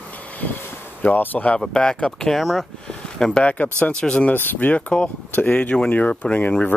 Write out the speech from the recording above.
You also have a backup camera and backup sensors in this vehicle to aid you when you're putting in reverse.